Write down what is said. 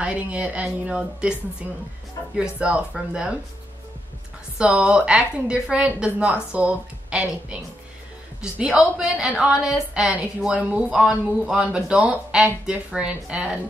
Hiding it and, you know, distancing yourself from them. So acting different does not solve anything. Just be open and honest, and if you want to move on, move on, but don't act different and